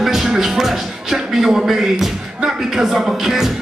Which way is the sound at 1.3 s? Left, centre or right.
Centre.